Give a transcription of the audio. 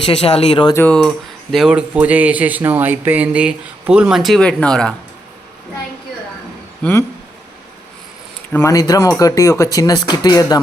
విశేషాలు ఈరోజు దేవుడికి పూజ చేసేసినాం, అయిపోయింది. పూలు మంచిగా పెట్టినావురా. Thank you రా. మన ఇద్దరం ఒక చిన్న స్కిట్ చేద్దాం.